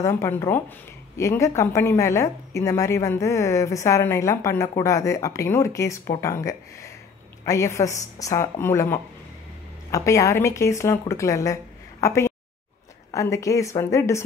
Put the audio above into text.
தான் பண்ணுறோம், எங்கள் கம்பெனி மேலே இந்த மாதிரி வந்து விசாரணைலாம் பண்ணக்கூடாது அப்படின்னு ஒரு கேஸ் போட்டாங்க IFS மூலமாக. அப்போ யாருமே கேஸ்லாம் கொடுக்கலல்ல. அப்போ அந்த கேஸ் வந்து.